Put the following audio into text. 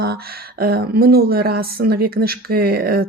Минулий раз нові книжки.